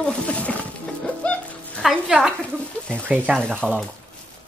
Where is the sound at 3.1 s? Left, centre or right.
Right.